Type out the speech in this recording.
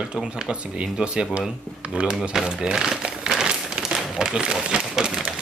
조금 섞었습니다. 인도 세븐 노령묘 사는데 어쩔 수 없이 섞어줍니다.